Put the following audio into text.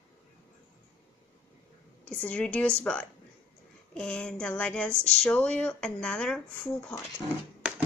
This is reduced bud. And let us show you another full pot.